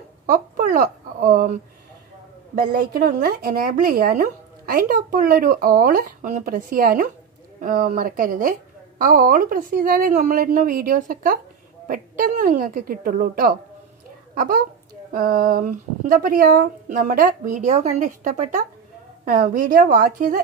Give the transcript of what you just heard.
ഒപ്പമുള്ള ബെല്ലൈക്കൺ ഒന്ന് എനേബിൾ ചെയ്യാനും അതിന്റെ ഒപ്പമുള്ളൊരു ഓള് ഒന്ന് പ്രസ് ചെയ്യാനും മറക്കരുത്. ആ ഓള് പ്രസ് ചെയ്താലേ നമ്മളിടുന്ന വീഡിയോസൊക്കെ പെട്ടെന്ന് നിങ്ങൾക്ക് കിട്ടുള്ളൂ കേട്ടോ. അപ്പോൾ എന്താ പറയുക, നമ്മുടെ വീഡിയോ കണ്ട് ഇഷ്ടപ്പെട്ട വീഡിയോ വാച്ച് ചെയ്ത.